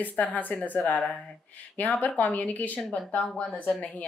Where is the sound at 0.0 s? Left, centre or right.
Left.